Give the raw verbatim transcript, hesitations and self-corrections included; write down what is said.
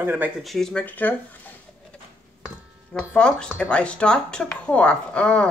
I'm gonna make the cheese mixture. Now, folks, if I start to cough, oh.